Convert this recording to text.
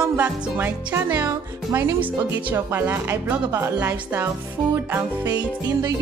Welcome back to my channel. My name is Ogechi Okpala. I blog about lifestyle, food and faith in the